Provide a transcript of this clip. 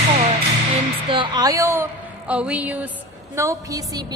And the oil we use no PCB.